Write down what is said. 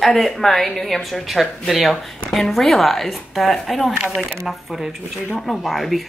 Edit my New Hampshire trip video and realized that I don't have like enough footage, which I don't know why, because